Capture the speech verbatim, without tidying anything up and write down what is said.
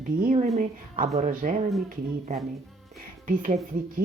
Білими або рожевими квітами. Після цвітіння.